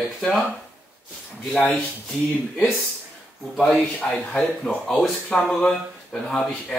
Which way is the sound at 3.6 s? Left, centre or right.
Centre.